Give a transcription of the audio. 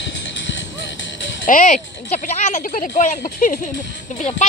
Saya punya anak juga dia goyang begini. Dia punya.